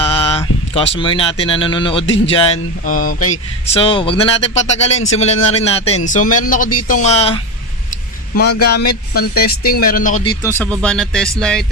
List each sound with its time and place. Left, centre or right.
0.0 s speech: centre
2.0 s speech: left
2.3 s speech: centre
3.2 s speech: left
3.8 s speech: centre
8.4 s speech: left
9.1 s speech: left
10.4 s speech: centre